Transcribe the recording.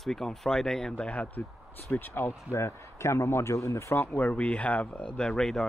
Week on Friday, and I had to switch out the camera module in the front where we have the radar.